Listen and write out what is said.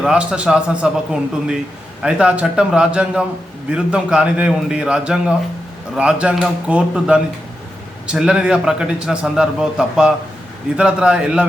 రాష్ట్ర శాసనసభకు ఉంటుంది. అయితే ఆ చట్టం రాజ్యాంగం విరుద్ధం కానిదే ఉండి రాజ్యాంగం కోర్టు దాన్ని చెల్లనిదిగా ప్రకటించిన సందర్భం తప్ప ఇతరత్ర.